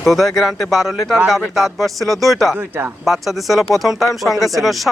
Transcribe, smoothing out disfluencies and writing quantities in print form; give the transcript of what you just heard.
দুধের guarantee 12 litre. গাভীর দাঁত বয়স ছিল দুইটা। দুইটা। বাচ্চা দিছিল প্রথম টাইম, সঙ্গে ছিল।